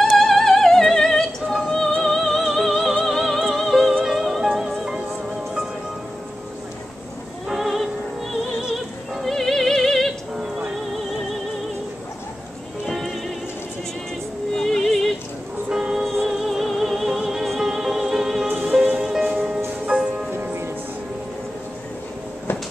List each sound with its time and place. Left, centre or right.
0.0 s opera: centre
2.0 s music: centre
3.6 s music: centre
7.4 s music: centre
10.3 s music: centre
12.8 s music: centre
14.5 s music: centre
15.7 s music: centre
20.3 s music: right